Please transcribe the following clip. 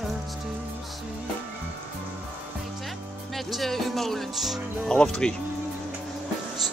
Met uw molens. 2:30.